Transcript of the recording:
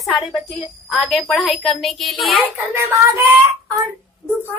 सारे बच्चे आ गए पढ़ाई करने के लिए। पढ़ाई करने आ गए और।